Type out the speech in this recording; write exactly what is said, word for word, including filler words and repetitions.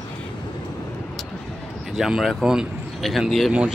এই যে আমরা এখন এখান দিয়ে মসজিদ।